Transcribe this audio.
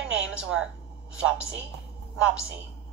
Their names were Flopsy, Mopsy.